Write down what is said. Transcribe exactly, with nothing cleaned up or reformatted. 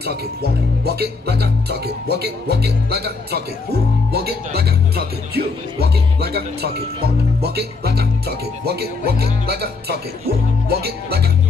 Talk it, walk, walk it like I talk it, walk it, walk it like I talk it, walk it like I talk it, you walk it like I talk it, walk, walk it like I talk it, walk it, walk it like I talk it, walk it like I.